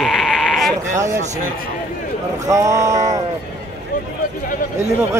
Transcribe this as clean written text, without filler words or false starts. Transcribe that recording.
الرخا يا شريف، الرخا اللي ما بغاش.